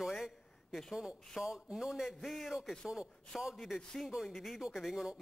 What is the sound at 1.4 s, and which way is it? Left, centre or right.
Speech, centre.